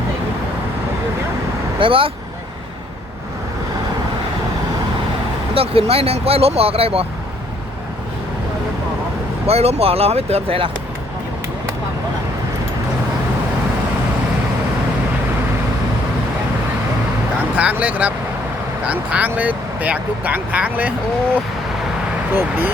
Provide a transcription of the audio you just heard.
ได้ปะ มันต้องขึ้นไหมหนึ่งปล่อยล้มออกได้บ่ ปล่อยล้มออกเราให้ไปเติมใส่ละ กลางทางเลยครับ กลางทางเลยแตกอยู่กลางทางเลยโอ้ โชคดี